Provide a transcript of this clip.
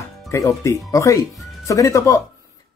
Kay Opti. Okay, so ganito po.